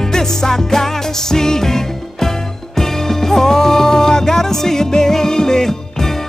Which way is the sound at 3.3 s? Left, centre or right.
Centre.